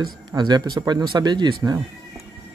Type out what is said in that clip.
Às vezes a pessoa pode não saber disso, né?